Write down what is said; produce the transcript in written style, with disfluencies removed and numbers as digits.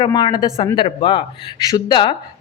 ಪ್ರಮಾಣದ ಸಂದರ್ಭ ಶುದ್ಧ.